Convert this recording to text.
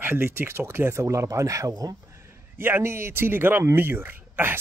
حليت تيك توك ثلاثة ولا أربعة نحاوهم. يعني تيليجرام meilleur.